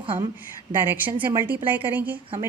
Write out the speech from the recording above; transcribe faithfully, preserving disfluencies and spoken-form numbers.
हम डायरेक्शन से मल्टीप्लाई करेंगे, हमें।